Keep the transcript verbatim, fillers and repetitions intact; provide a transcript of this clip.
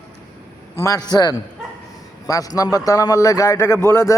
মারছেন, পাঁচ নাম্বার তালা মারলে গাড়িটাকে বলে দেন।